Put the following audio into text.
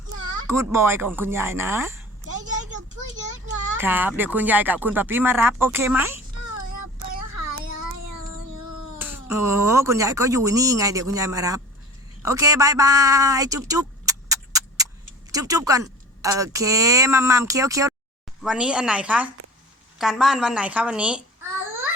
Good boy ของคุณยายนะ เดี๋ยวอย่าพูดเยอะนะ ครับ เดี๋ยวคุณยายกับคุณปะปี้มารับ โอเคไหม เราไปหายายอยู่ โอ้คุณยายก็อยู่นี่ไง เดี๋ยวคุณยายมารับ โอเค bye bye จุ๊บจุ๊บจุ๊บจุ๊บก่อน โอเคมัมมัมเคี้ยวเคี้ยววันนี้อันไหนคะ การบ้านวันไหนคะวันนี้ เออ